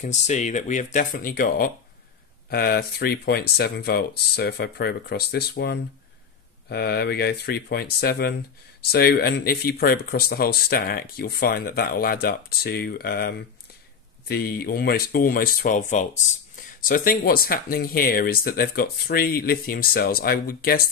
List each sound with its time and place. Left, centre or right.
0.0 s speech: left